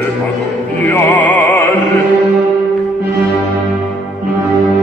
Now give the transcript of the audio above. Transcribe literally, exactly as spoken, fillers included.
Cambiar.